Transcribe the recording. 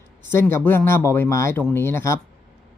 เส้นกระเบื้องหน้าบอใบไม้ตรงนี้นะครับ